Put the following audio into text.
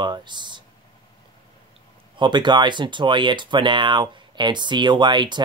Hope you guys enjoy it for now, and see you later.